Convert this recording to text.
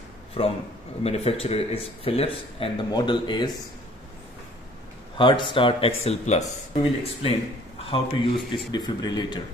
From manufacturer is Philips and the model is HeartStart XL Plus. We will explain how to use this defibrillator.